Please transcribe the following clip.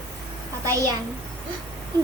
Patay yan.